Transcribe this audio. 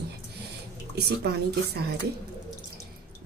है। इसी पानी के सहारे।